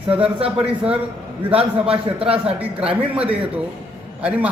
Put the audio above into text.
सदरचा परिसर विधानसभा क्षेत्रासाठी ग्रामीणमध्ये येतो आणि.